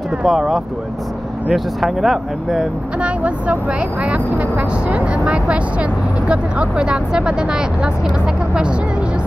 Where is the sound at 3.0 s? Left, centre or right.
Right.